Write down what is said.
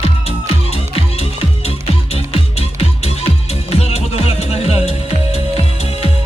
Зараз буду грати на гітарі.